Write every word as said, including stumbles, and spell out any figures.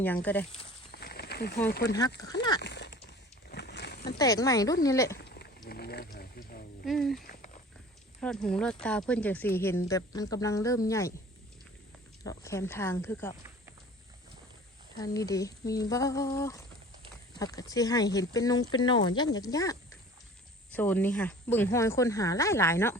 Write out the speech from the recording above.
ยังก็ได้ หอยคนฮักก็ขนาด มันแตกใหม่รุ่นนี้แหละ อืม ลอดหูลอดตาเพื่อนจากสีเห็นแบบมันกำลังเริ่มใหญ่ เลาะแคมทางคือเก่า ทางนี้ดี มีบ่ ผักกะสิให้เห็นเป็นนงเป็นหน่อยันยากยาก โซนนี้ค่ะเบิ่งหอยคนหาหลายหลายๆเนาะ